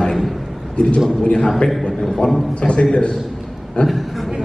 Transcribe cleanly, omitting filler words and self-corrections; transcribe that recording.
Jadi cuma punya HP buat telepon, Sama Tinder. Hah?